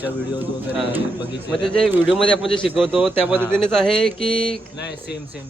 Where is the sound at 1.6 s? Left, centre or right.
Centre.